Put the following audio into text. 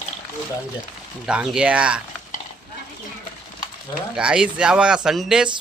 डांग्या. Guys, या बघा, Sunday.